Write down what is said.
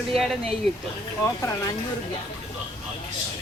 രൂപയുടെ നെയ്യ് കിട്ടും. ഓഫറാണ്, 500 ഗ്രാം.